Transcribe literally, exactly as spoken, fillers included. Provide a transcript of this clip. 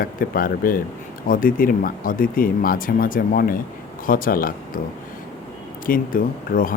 রাখতে পারবে? অদিতির অদিতি মাঝে মাঝে মনে খচা লাগতো, কিন্তু রোহন।